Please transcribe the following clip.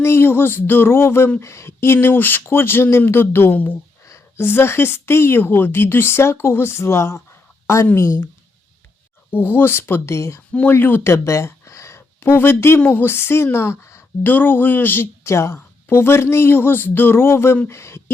Його здоровим і неушкодженим додому. Захисти його від усякого зла. Амінь. Господи, молю Тебе, поведи мого сина дорогою життя, поверни його здоровим.